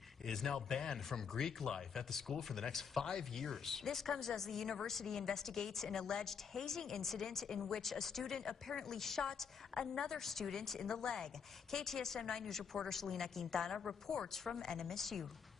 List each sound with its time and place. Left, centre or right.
0.3 s a man's voice: centre
5.9 s a woman's voice: left
6.2 s a man's voice: centre